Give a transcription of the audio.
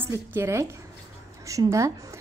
Kerak. Shunda.